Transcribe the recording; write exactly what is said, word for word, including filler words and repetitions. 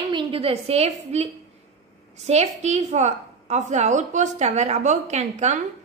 Into the safely, safety for, of the outpost tower above can come.